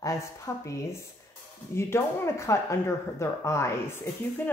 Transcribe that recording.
As puppies, you don't want to cut under their eyes. If you can